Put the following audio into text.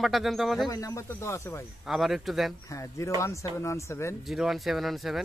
নাম্বারটা দেন তো আমাদের। ভাই নাম্বার তো দেওয়া আছে ভাই, আবার একটু দেন। হ্যাঁ, 01717 01717।